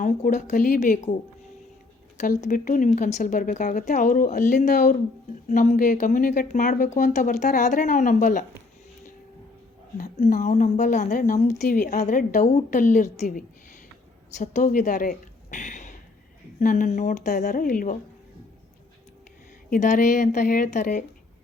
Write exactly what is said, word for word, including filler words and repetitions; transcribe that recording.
ನಾವು ಕೂಡ ಕಲಿಬೇಕು. ಕಲ್ತ್ಬಿಟ್ಟು ನಿಮ್ಮ ಕನ್ಸಲ್ಲಿ ಬರಬೇಕಾಗತ್ತೆ. ಅವರು ಅಲ್ಲಿಂದ ಅವ್ರು ನಮಗೆ ಕಮ್ಯುನಿಕೇಟ್ ಮಾಡಬೇಕು ಅಂತ ಬರ್ತಾರೆ, ಆದರೆ ನಾವು ನಂಬಲ್ಲ. ನಾವು ನಂಬಲ್ಲ ಅಂದರೆ ನಂಬ್ತೀವಿ, ಆದರೆ ಡೌಟಲ್ಲಿರ್ತೀವಿ. ಸತ್ತೋಗಿದ್ದಾರೆ, ನನ್ನನ್ನು ನೋಡ್ತಾ ಇದ್ದಾರೋ ಇಲ್ವೋ, ಇದ್ದಾರೆ ಅಂತ ಹೇಳ್ತಾರೆ.